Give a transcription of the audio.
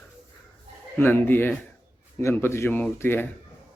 नंदी आहे, गणपतीची मूर्ती आहे.